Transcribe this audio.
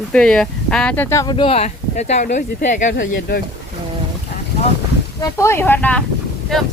ตุ้ยอ่ะเจ้าจับมาด้วยเจ้าจับด้วยสิแท้กับเธอเย็นด้วย เอ้ยตุ้ยเพิ่นน่ะเริ่ม